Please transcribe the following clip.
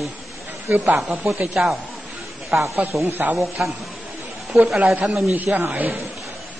คือปากพระพุทธเจ้า ปากพระสงฆ์สาวกท่าน พูดอะไรท่านไม่มีเสียหาย